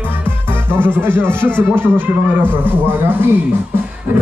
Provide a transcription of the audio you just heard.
Dobrze, słuchajcie, teraz wszyscy głośno zaśpiewamy refren. Uwaga i...